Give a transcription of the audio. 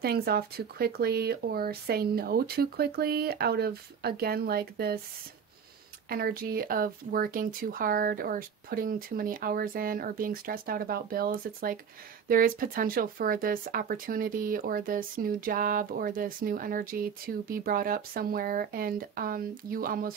things off too quickly or say no too quickly out of, again, like this energy of working too hard or putting too many hours in or being stressed out about bills. It's like there is potential for this opportunity or this new job or this new energy to be brought up somewhere, and you almost